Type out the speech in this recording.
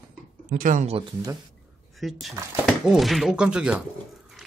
이렇게 하는 것 같은데? 스위치. 오, 된다. 오, 깜짝이야.